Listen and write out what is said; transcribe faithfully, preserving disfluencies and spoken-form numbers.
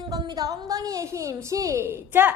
겁니다. 엉덩이의 힘 시작!